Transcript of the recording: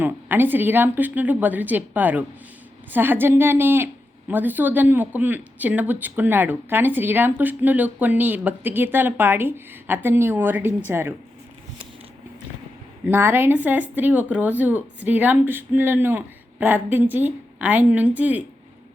అని శ్రీరామకృష్ణులు బదులు చెప్పారు. సహజంగానే మధుసూదన్ ముఖం చిన్నబుచ్చుకున్నాడు. కానీ శ్రీరామకృష్ణులు కొన్ని భక్తి గీతాలు పాడి అతన్ని ఊరడించారు. నారాయణ శాస్త్రి ఒకరోజు శ్రీరామకృష్ణులను ప్రార్థించి ఆయన నుంచి